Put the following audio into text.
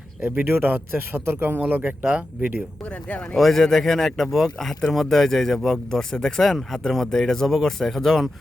এই ভিডিওটা হচ্ছে সতর্কমূলক একটা ভিডিও। ওই যে দেখেন একটা বক হাতের মধ্যে, ওই যে বক ধরছে, দেখছেন হাতের মধ্যে, এটা জব করছে। এখন যখন